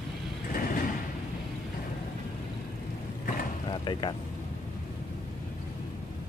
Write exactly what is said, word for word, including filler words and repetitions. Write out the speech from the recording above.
Natay cut.